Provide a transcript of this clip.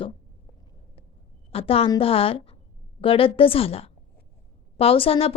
आता अंधार गडद झाला. पावसानं.